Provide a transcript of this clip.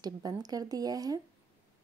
बंद कर दिया है।